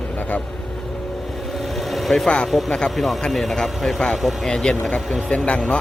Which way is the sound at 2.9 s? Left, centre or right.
Centre.